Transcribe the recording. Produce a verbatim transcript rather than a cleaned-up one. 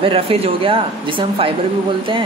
Roughage हो गया, जिसे हम फाइबर भी बोलते हैं।